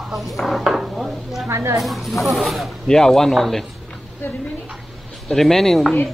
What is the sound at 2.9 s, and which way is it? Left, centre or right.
Speech, centre.